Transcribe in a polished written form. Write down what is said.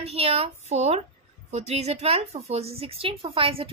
Here 4, 4 3 is 12, 4 4 is 16, 4 5 is